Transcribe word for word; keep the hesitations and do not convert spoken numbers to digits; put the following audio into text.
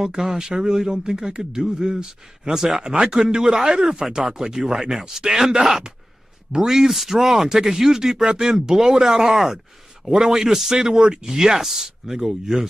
Oh, gosh, I really don't think I could do this. And I say, and I couldn't do it either if I talk like you right now. Stand up. Breathe strong. Take a huge deep breath in. Blow it out hard. What I want you to do is say the word yes. And they go, yes.